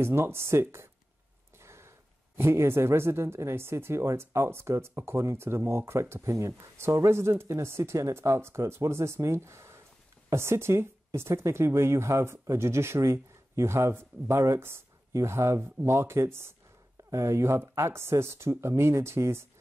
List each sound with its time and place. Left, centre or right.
0.0 s speech: right
1.6 s a sound: right
2.3 s speech: right